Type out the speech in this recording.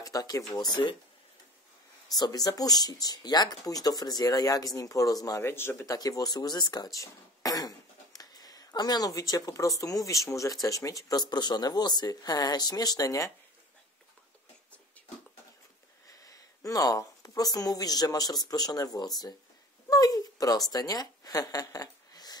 Takie włosy sobie zapuścić? Jak pójść do fryzjera, jak z nim porozmawiać, żeby takie włosy uzyskać? A mianowicie po prostu mówisz mu, że chcesz mieć rozproszone włosy. Hehe, śmieszne, nie? No, po prostu mówisz, że masz rozproszone włosy. No i proste, nie? Hehehe.